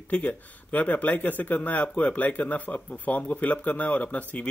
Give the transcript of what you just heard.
ठीक है, तो यहाँ पे अप्लाई कैसे करना है, आपको अप्लाई करना, फॉर्म को फिलअप करना है और अपना सीवी।